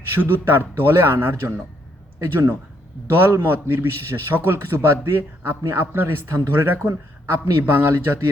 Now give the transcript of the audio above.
শুধু তার দলে আনার জন্য। এই জন্য দল মত নির্বিশেষে সকল কিছু বাদ দিয়ে আপনি আপনার স্থান ধরে রাখুন। আপনি বাঙালি জাতির।